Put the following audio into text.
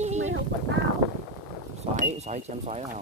Mày không của tao. Xoáy, xoáy, chém xoáy vào.